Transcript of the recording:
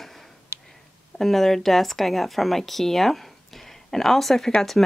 Another desk I got from IKEA. And also I forgot to